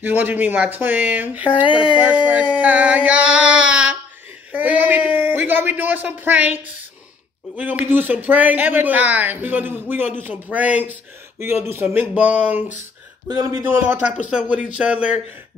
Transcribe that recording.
Just want you to meet my twin for the first time, y'all. Hey. We gonna be doing some pranks. We're gonna be doing some pranks. Every time. We're gonna do some pranks. We're gonna do some mukbangs. We're gonna be doing all type of stuff with each other.